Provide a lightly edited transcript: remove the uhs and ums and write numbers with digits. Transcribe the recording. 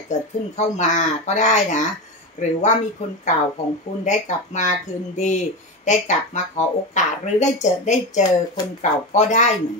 เกิดขึ้นเข้ามาก็ได้นะ หรือว่ามีคนเก่าของคุณได้กลับมาคืนดี ได้กลับมาขอโอกาสหรือได้เจอคนเก่าก็ได้เหมือน